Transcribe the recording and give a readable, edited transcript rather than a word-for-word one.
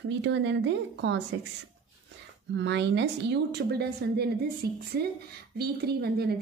V2 வந்து என்னது? Cos x minus u triple dash வந்து என்னது? 6. V3 வந்து என்னது?